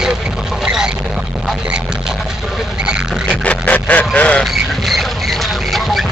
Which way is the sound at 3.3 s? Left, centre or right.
Centre.